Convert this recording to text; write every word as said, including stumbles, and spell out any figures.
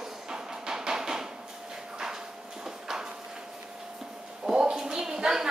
โอ้คิมมี่มีตั้ง